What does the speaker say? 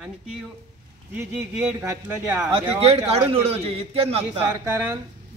आनी ती जी गेट घातलेली आहा, ती गेट काडून उडोवची इतकेच मागता. सरकारान.